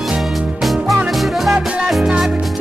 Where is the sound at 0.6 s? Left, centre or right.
Centre.